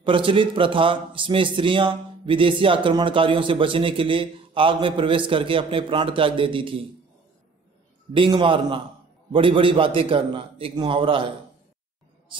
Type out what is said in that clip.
प्रचलित प्रथा, इसमें स्त्रियां विदेशी आक्रमणकारियों से बचने के लिए आग में प्रवेश करके अपने प्राण त्याग देती थीं। डींग मारना, बड़ी बड़ी बातें करना एक मुहावरा है।